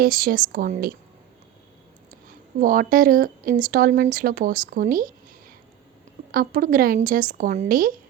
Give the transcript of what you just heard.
Paste చేసుకోండి. Water ఇన్స్టాల్మెంట్స్లో పోసుకొని అప్పుడు గ్రైండ్ చేసుకోండి.